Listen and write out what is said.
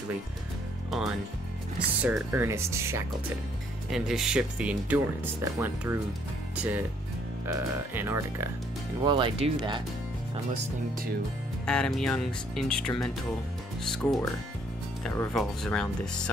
On Sir Ernest Shackleton and his ship, the Endurance, that went through to Antarctica. And while I do that, I'm listening to Adam Young's instrumental score that revolves around this.